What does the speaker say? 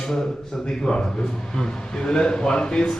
ശ്രദ്ധിക്കുവാണെങ്കിൽ ഇതില് one piece.